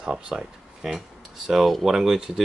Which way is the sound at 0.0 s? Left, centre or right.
Centre.